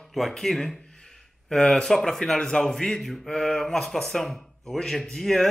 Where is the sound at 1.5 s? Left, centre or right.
Centre.